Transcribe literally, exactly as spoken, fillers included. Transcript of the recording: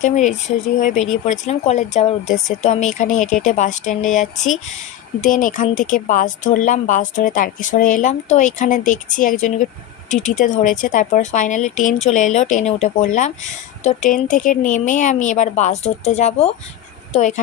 আমি রেডি সেডি হয়ে বেরিয়ে পড়েছিলাম কলেজ যাওয়ার উদ্দেশ্যে। তো আমি এখানে হেঁটে হেঁটে বাস স্ট্যান্ডে যাচ্ছি। দেন এখান থেকে বাস ধরলাম, বাস ধরে তারকেশ্বরে এলাম। তো এখানে দেখছি একজনকে টিটিতে ধরেছে। তারপর ফাইনালি ট্রেন চলে এলো, ট্রেনে উঠে পড়লাম। তো ট্রেন থেকে নেমে আমি এবার বাস ধরতে যাব। তো এখানে।